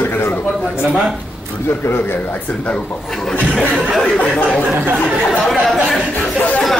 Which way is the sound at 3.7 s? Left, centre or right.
Centre.